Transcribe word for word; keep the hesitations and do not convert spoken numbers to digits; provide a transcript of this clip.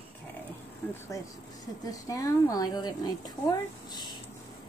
Okay, let's, let's sit this down while I go get my torch.